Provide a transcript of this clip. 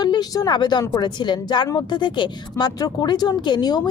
জন আবেদন করেছিলেন, যার মধ্যে থেকে মাত্র 20 জনকে নিয়মিত।